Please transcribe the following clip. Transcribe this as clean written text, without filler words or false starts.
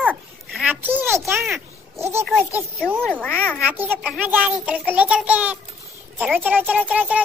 हाथी है क्या? ये देखो इसके सूंड, वाह, हाथी सब कहाँ जा रही है? चलो इसको ले चलते हैं। चलो चलो चलो चलो चलो।